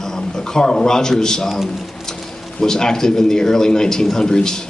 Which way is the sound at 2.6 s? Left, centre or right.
Centre.